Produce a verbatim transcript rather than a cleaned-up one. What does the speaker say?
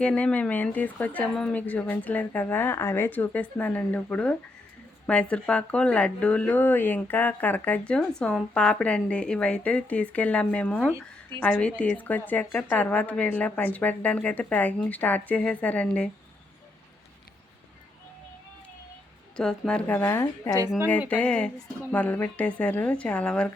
మేము ఏం తీసుకొచ్చామో మీకు చూపించలేదు కదా, అవే చూపిస్తున్నానండి ఇప్పుడు. మైసూర్పాకు, లడ్డూలు, ఇంకా కరకజ్జం, సోమ పాపిడండి. ఇవైతే తీసుకెళ్ళాం మేము. అవి తీసుకొచ్చాక తర్వాత వీళ్ళ పంచిపెట్టడానికి అయితే ప్యాకింగ్ స్టార్ట్ చేసేసారండి. చూస్తున్నారు కదా, ప్యాకింగ్ అయితే మొదలు పెట్టేశారు. చాలా వరకు.